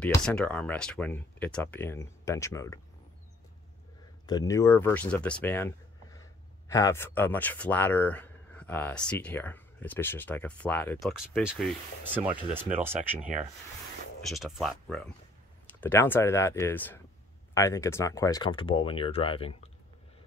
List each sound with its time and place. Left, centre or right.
0.0 s speech: centre
4.3 s speech: centre
14.3 s speech: centre